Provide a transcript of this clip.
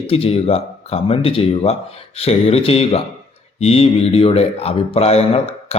ചെയ്യുക, കമൻറ്റ് ചെയ്യുക, ഷെയർ ചെയ്യുക. ഈ വീഡിയോയുടെ അഭിപ്രായങ്ങൾ.